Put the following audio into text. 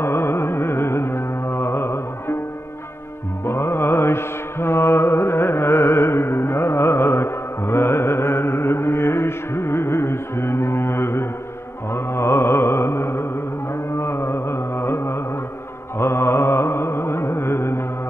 Başka revnak vermiş hüsnü anına, anına.